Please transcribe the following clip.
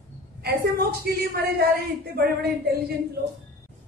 ऐसे मोक्ष के लिए मरे जा रहे हैं इतने बड़े बड़े इंटेलिजेंट लोग।